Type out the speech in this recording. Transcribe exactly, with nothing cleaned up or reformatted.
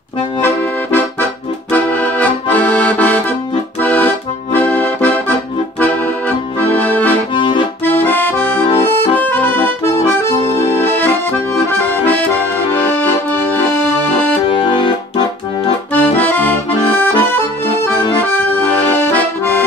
(no speech)